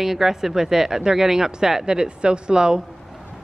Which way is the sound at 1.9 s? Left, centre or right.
Right.